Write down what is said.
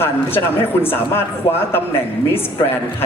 ที่จะทำให้คุณสามารถคว้าตำแหน่งมิสแกรนด์